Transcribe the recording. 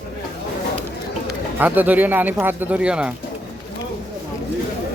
হাতে ধরিও না আনিফা, হাতে ধরিও না।